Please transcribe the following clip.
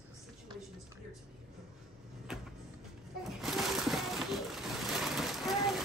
The situation is clear to me.